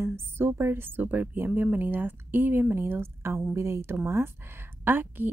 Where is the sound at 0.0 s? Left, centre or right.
Right.